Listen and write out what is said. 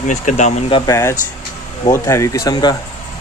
इसके दामन का पैच बहुत हैवी किस्म का।